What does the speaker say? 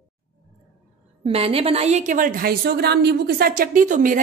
मैंने बनाई है केवल 250 ग्राम नींबू के साथ चटनी, तो मेरा